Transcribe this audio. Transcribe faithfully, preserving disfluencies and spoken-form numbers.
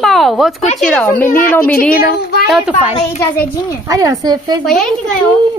Bom, vou discutir não. Menino ou menina, tanto faz. De azedinha? Ariana, você fez Foi ele que ganhou.